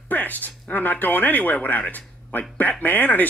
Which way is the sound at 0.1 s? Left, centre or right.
Left.